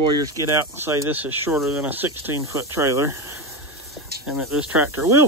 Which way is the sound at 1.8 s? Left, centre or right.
Right.